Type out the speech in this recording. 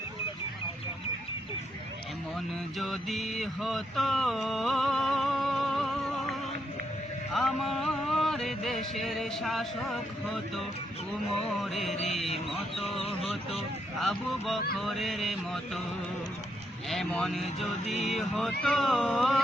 এমন যদি হতো আমার দেশের শাসক হতো উমরের মতো, হতো আবু বকরের মতো। এমন যদি হতো।